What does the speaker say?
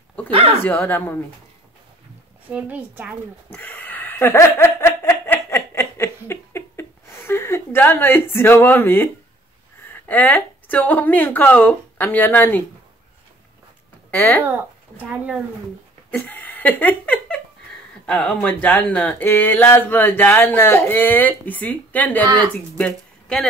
Okay, who is your other mommy? Ṣebí Jano. Jano is your mommy. Eh? So me ńkọ́ o, I'm your nanny. Eh? No, Jano mommy. Ah, ọmọ Jana, eh, last born Jana, eh. You see, Kẹ́hìndé ẹnu ẹ ti gbẹ. Kẹ́hìndé.